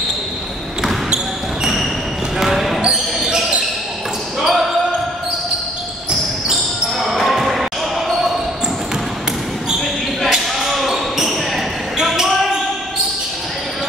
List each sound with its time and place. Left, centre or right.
1.6 s basketball bounce: centre
2.9 s basketball bounce: centre
4.4 s basketball bounce: centre
7.0 s basketball bounce: centre
10.3 s basketball bounce: centre